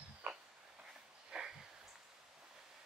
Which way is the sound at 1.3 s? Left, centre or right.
Centre.